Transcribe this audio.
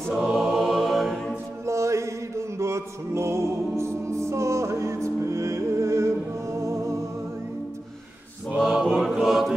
Leiden dort losen, seid bereit. Es war wohl grad.